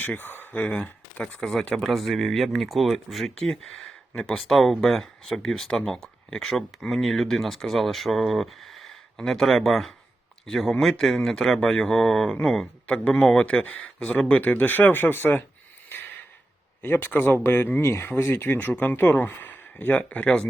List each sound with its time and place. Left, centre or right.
0.0 s speech: left
1.4 s speech: centre
3.4 s speech: centre
12.9 s speech: left
16.8 s speech: left